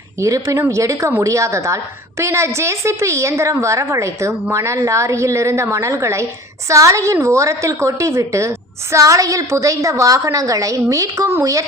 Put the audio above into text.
இருப்பினும் எடுக்க முடியாததால் பின்னர் ஜேசிபி இயந்திரம் வரவழைத்து மணல் லாரியில் இருந்த மணல்களை சாலையின் ஓரத்தில் கொட்டிவிட்டு சாலையில் புதைந்த வாகனங்களை மீட்கும் முயற்சி.